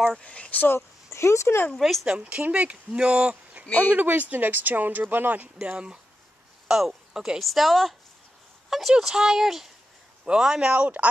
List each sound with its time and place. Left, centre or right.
0.2 s speech: left
0.7 s speech: left
1.8 s speech: centre
2.0 s speech: right
3.6 s speech: left
3.9 s speech: right
6.7 s speech: centre
10.7 s speech: right